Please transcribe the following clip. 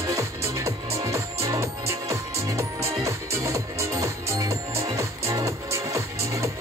(no speech)